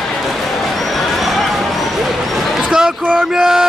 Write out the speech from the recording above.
Let's go, Cormier!